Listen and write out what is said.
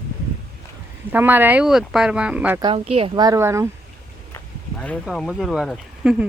તમારે આવ્યું હોત પારવા કામ કે વારવાનું. મારે તો મજૂર વાર જ.